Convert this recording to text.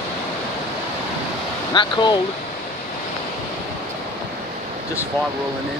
Not cold, just fog rolling in.